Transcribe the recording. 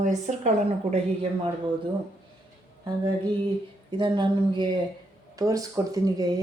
ಹೆಸರು ಕಾಳನ್ನು ಕೂಡ ಹೀಗೆ ಮಾಡ್ಬೋದು. ಹಾಗಾಗಿ ಇದನ್ನು ನಾನು ನಿಮಗೆ ತೋರಿಸ್ಕೊಡ್ತೀನಿ ಈಗ.